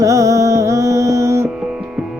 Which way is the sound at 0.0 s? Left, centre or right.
Right.